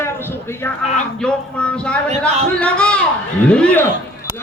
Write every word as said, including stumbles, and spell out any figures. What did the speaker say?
สุริยะอารามยกมาซ้ายวัชระขึ้นแล้วก็ เรียบ